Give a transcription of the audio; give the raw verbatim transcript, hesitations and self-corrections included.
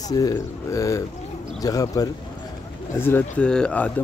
जगह पर हज़रत आदम।